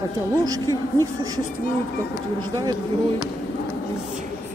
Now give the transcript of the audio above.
Хотя ложки не существует, как утверждает герой из